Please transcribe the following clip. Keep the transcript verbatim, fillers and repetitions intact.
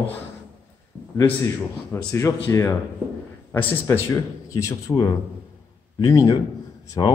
Le séjour. Le séjour qui est assez spacieux, qui est surtout lumineux. C'est vraiment